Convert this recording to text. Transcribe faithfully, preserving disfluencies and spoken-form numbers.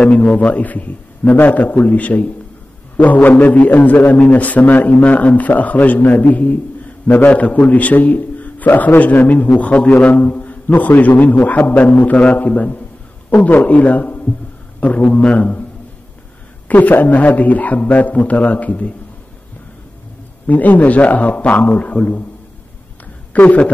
من وظائفه نبات كل شيء، وهو الذي أنزل من السماء ماء فأخرجنا به نبات كل شيء فأخرجنا منه خضرا نخرج منه حبا متراكبا. انظر إلى الرمان، كيف أن هذه الحبات متراكبة، من أين جاءها الطعم الحلو؟ كيف؟